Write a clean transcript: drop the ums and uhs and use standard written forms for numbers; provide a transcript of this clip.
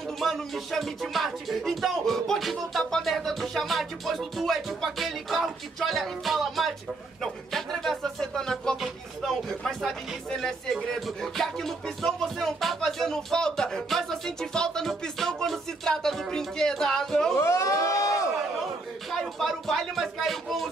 Mano, me chame de Marte. Então, pode voltar pra merda do chamate, pois Dudu é tipo aquele carro que te olha e fala mate. Não, que atravessa seta na Copa Pistão, mas sabe que cê não é segredo. Já que no pistão você não tá fazendo falta, mas só sente falta no pistão quando se trata do brinquedo. Ah, não? Não. Caiu para o baile, mas caiu com o